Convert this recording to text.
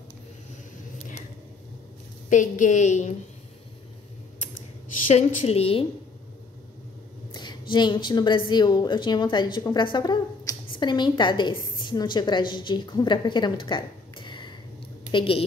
Peguei chantilly. Gente, no Brasil eu tinha vontade de comprar só pra experimentar desse. Não tinha coragem de comprar porque era muito caro. Peguei.